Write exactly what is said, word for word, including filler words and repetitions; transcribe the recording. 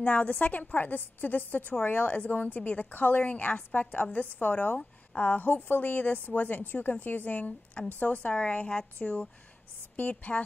Now the second part this, to this tutorial is going to be the coloring aspect of this photo. Uh, hopefully this wasn't too confusing. I'm so sorry I had to speed past.